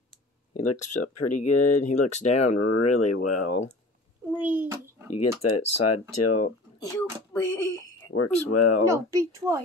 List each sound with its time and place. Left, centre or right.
0.6 s speech: left
1.0 s speech: left
1.9 s speech: left
2.5 s speech: left
3.4 s speech: left
4.4 s speech: centre
5.1 s speech: left
6.8 s speech: centre
8.1 s speech: left
8.8 s speech: centre